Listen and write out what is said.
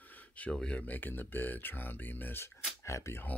She over here making the bed, trying to be Miss Happy Home.